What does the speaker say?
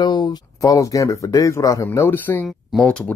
Follows Gambit for days without him noticing. Multiple.